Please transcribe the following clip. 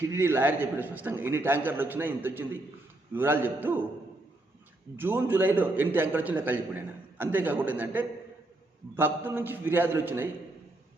TTD lawyer చెప్పిన స్పష్టంగా ఎన్ని ట్యాంకర్లు వచ్చినా ఇంత వచ్చింది వివరాలు చెప్తూ జూన్ జూలైలో ఎన్ని ట్యాంకర్లు వచ్చినా లెక్కలు చెప్పాడు ఆయన. అంతేకాకుండా ఏంటంటే భక్తుల నుంచి ఫిర్యాదులు వచ్చినాయి.